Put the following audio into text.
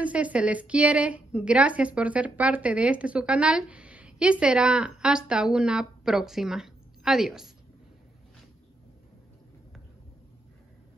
Se les quiere. Gracias por ser parte de este su canal y será hasta una próxima. Adiós.